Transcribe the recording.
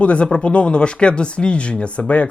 Буде запропоновано важке дослідження себе як